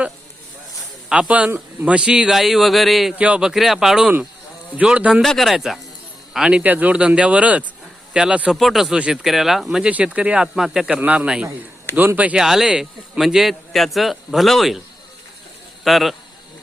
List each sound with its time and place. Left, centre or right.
1.1 s a man's voice: centre
3.2 s speech: centre
3.5 s a man's voice: centre
4.7 s speech: centre
5.2 s a man's voice: centre
6.6 s speech: centre
8.5 s a man's voice: centre
9.9 s speech: centre
12.4 s a man's voice: centre
15.8 s speech: centre